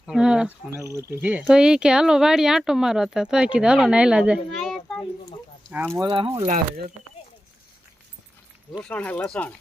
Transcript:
હા. એવું બધું છે. તો એ કે હાલો વાડી આંટો મારો હતા, તો એ કીધું હાલો નાયલા જાય. આમ ઓલા શું લાવે છે? લસણ હે, લસણ.